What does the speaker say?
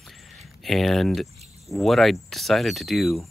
And what I decided to do